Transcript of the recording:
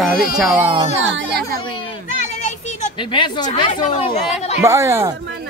Chava. El beso, el beso. Vaya.